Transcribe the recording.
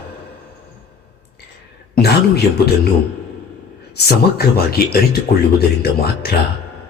ನಾನು ಎಂಬುದನ್ನು ಸಮಗ್ರವಾಗಿ ಅರಿತುಕೊಳ್ಳುವುದರಿಂದ ಮಾತ್ರ.